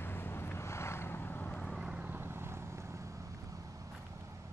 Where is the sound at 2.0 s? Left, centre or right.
Right.